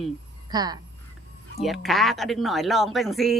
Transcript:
ค่ะ เหยียดขาก็เด็กน้อยลองไปจั่งซี้